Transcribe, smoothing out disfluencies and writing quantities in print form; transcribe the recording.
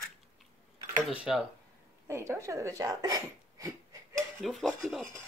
What's the shell? Hey, don't show them the shell. You fluffed it up.